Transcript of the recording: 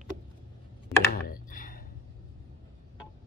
Got it.